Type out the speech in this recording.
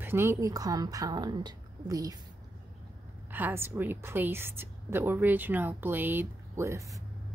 Pinnately compound leaf has replaced the original blade with